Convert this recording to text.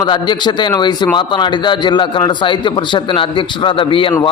ಅಧ್ಯಕ್ಷತೆಯನ್ನು ವಹಿಸಿ ಮಾತನಾಡಿದ ಜಿಲ್ಲಾ ಕನ್ನಡ ಸಾಹಿತ್ಯ ಪರಿಷತ್ತಿನ ಅಧ್ಯಕ್ಷರಾದ BN.